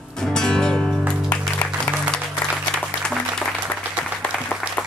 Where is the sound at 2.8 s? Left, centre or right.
Centre.